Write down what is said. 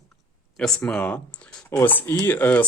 SMA. Ось, і